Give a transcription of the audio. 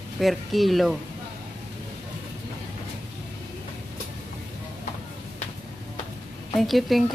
Per kilo. Thank you, thank you.